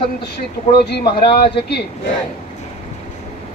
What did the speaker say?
संत श्री तुकडोजी महाराज की.